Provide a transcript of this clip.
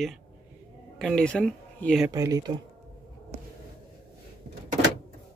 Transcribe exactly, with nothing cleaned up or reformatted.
Condition ये है पहली तो।